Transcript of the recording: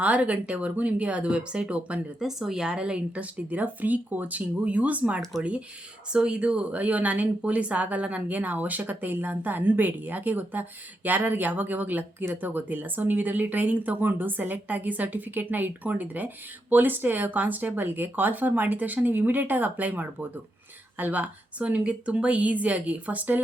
6 ಗಂಟೆವರೆಗೂ ನಿಮಗೆ ಅದು ವೆಬ್ಸೈಟ್ ಓಪನ್ ಇರುತ್ತೆ. ಸೊ ಯಾರೆಲ್ಲ ಇಂಟ್ರೆಸ್ಟ್ ಇದ್ದೀರಾ, free coaching use ಮಾಡ್ಕೊಳ್ಳಿ. ಸೊ ಇದು ಅಯ್ಯೋ, ನಾನೇನು ಪೊಲೀಸ್ ಆಗಲ್ಲ, ನನಗೇನು ಅವಶ್ಯಕತೆ ಇಲ್ಲ ಅಂತ ಅನ್ಬೇಡಿ. ಯಾಕೆ ಗೊತ್ತಾ? ಯಾರ್ಯಾರಿಗೆ ಯಾವಾಗ ಯಾವಾಗ ಲಕ್ ಇರುತ್ತೋ ಗೊತ್ತಿಲ್ಲ. ಸೊ ನೀವು ಇದರಲ್ಲಿ ಟ್ರೈನಿಂಗ್ ತೊಗೊಂಡು ಸೆಲೆಕ್ಟ್ ಆಗಿ ಸರ್ಟಿಫಿಕೇಟ್ನ ಇಟ್ಕೊಂಡಿದ್ರೆ, ಪೊಲೀಸ್ ಕಾನ್ಸ್ಟೇಬಲ್ಗೆ ಕಾಲ್ ಫಾರ್ ಮಾಡಿದ ತಕ್ಷಣ ನೀವು ಇಮಿಡಿಯೇಟಾಗಿ ಅಪ್ಲೈ ಮಾಡ್ಬೋದು ಅಲ್ವಾ? ಸೊ ನಿಮಗೆ ತುಂಬ ಈಸಿಯಾಗಿ ಫಸ್ಟೆಲ್ಲ.